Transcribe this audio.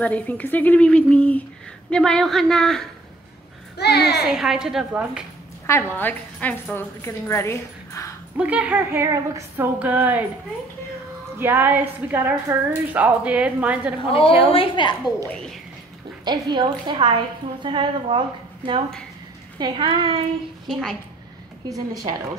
Anything, because they're going to be with me. Goodbye, Ohana. Want to say hi to the vlog? Hi, vlog. I'm still getting ready. Look at her hair. It looks so good. Thank you. Yes, we got our hers all did. Mine's in a ponytail. Oh, my fat boy. Ezio, say hi. You want to say hi to the vlog? No? Say hi. Say hi. He's in the shadows.